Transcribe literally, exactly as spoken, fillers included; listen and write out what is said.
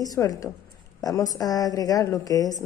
Disuelto, vamos a agregar lo que es.